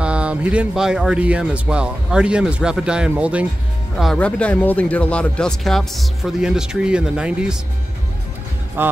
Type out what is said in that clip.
He didn't buy RDM as well. RDM is Rapidyne Molding. Rapidyne Molding did a lot of dust caps for the industry in the 90s.